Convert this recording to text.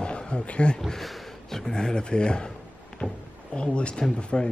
Okay, so we're going to head up here. All this timber frame.